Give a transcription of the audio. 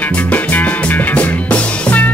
(no speech)